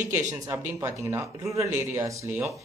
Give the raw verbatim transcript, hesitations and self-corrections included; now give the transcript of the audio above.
Applications அப்படின்னு பார்த்தீங்கன்னா rural ஏரியாஸ்லேயும்.